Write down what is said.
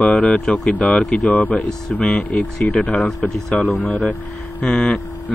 पर चौकीदार की जॉब है। इसमें एक सीट, 18 से 25 साल उम्र है।